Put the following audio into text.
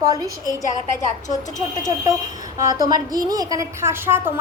Polish, এই জায়গাটায় যাচ্ছে হচ্ছে ছোট্ট ছোট্ট তোমার গিনি, এখানে ঠাসা তোমার।